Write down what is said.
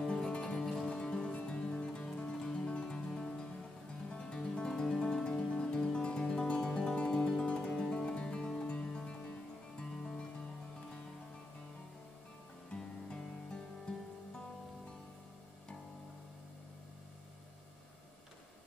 (no speech)